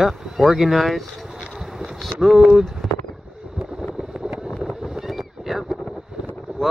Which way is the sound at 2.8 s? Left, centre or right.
Centre.